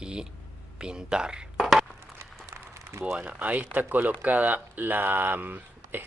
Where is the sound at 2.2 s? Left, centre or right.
Right.